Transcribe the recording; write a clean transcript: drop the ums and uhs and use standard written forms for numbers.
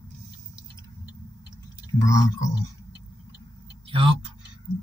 Bronco. Yup.